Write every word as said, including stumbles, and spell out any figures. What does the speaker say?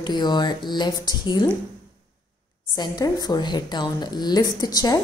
To your left heel, center, forehead down, lift the chest.